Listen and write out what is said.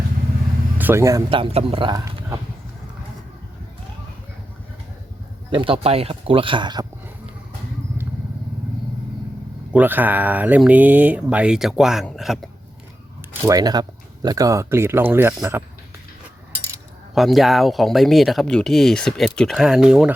สวยงามตามตำราครับ เล่มต่อไปครับกุลขาครับ กุลขาเล่มนี้ใบจะกว้างนะครับ สวยนะครับ แล้วก็กรีดร่องเลือดนะครับ ความยาวของใบมีดนะครับอยู่ที่ 11.5 นิ้วนะ